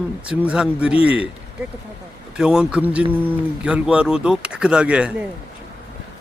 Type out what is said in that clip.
증상들이 깨끗하다. 병원 검진 결과로도 깨끗하게. 네.